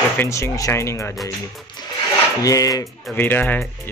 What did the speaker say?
Finishing shining आ जाएगी। ये Tavera है।